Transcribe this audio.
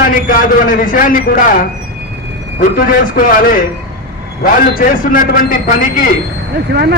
కాదు అనే విషయాన్ని కూడా గుర్తు చేసుకోవాలి. వాళ్ళు చేస్తున్నటువంటి పనికి.